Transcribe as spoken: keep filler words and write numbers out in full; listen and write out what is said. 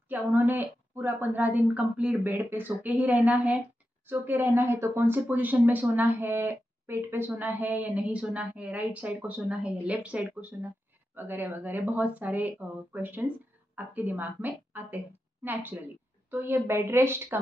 क्या उन्होंने पूरा पंद्रह दिन कंप्लीट बेड पे सो के ही रहना है? सो के रहना है तो कौन से पोजीशन में सोना है, पेट पे सोना है या नहीं सोना है, राइट साइड को सोना है या लेफ्ट साइड को सोना, वगैरह वगैरह बहुत सारे क्वेश्चंस आपके दिमाग में आते हैं नेचुरली। तो ये बेड रेस्ट।